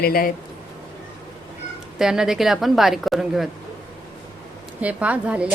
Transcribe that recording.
आहेत, त्यांना देखील आपण बारीक करून घेऊयात. हे पहा, झालेले.